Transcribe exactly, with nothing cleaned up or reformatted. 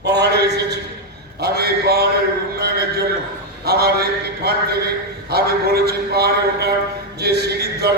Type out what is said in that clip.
পাহাড়ে এসেছি। আমি এই পাহাড়ের উন্নয়নের জন্য আমার এমপি ফান্ড থেকে আমি বলেছি, পাহাড়ে ওঠার যে সিঁড়ির দরকার।